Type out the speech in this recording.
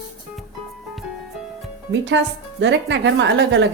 મીઠાશ દરેકના ઘરમાં અલગ અલગ.